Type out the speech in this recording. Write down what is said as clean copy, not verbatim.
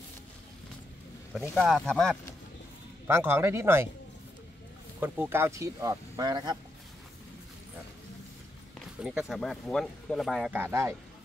ตัวนี้ก็สามารถ วางของได้นิดหน่อย คนปูกาวชีตออกมานะครับ ตัวนี้ก็สามารถม้วนเพื่อระบายอากาศได้